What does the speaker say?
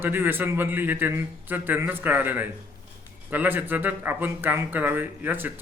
कधी व्यसन बनली हे त्यांचं त्यांनाच कळाले नाही. कला क्षेत्रातच आपण काम करावे या क्षेत्रात.